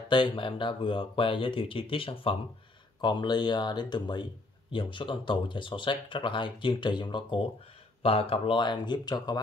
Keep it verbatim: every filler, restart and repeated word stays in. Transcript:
T mà em đã vừa qua giới thiệu chi tiết sản phẩm. Còn ly đến từ Mỹ, dòng xuất âm tụ và sổ sách rất là hay, chuyên trị dòng loa cổ. Và cặp loa em ghép cho các bác.